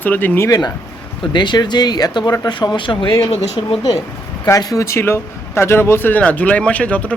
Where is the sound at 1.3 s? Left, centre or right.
Left.